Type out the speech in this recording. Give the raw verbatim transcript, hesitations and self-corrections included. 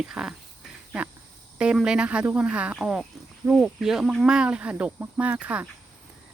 ค่ะ เนี่ยเต็มเลยนะคะ ทุกคนค่ะออกลูกเยอะมากๆเลยค่ะ ดกมากๆค่ะ